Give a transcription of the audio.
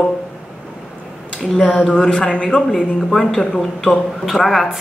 Dovevo rifare il microblading, poi ho interrotto. Ragazzi.